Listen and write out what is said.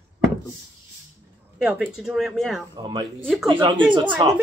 Yeah, Victor, do you want to help me out? Oh, mate, these onions are tough.